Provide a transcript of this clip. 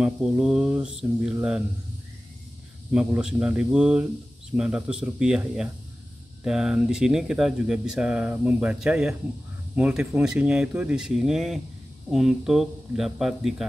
59.900 rupiah ya. Dan di sini kita juga bisa membaca ya, multifungsinya itu di sini untuk dapat